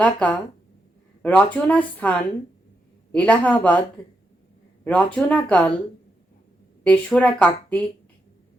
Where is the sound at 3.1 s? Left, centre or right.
Centre.